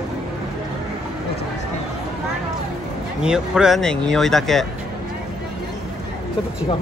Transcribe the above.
これはね、匂いだけ。ちょっと違う。